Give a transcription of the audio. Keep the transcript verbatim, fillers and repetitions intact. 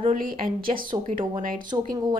Thoroughly and just soak it overnight. Soaking over.